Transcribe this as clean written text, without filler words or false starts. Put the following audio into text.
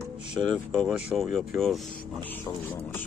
Şeref Baba şov yapıyor. Maşallah maşallah.